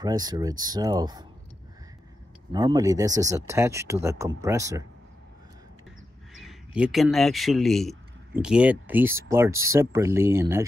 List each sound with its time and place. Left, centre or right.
0.0 s speech: centre
2.5 s speech: centre
6.3 s speech: centre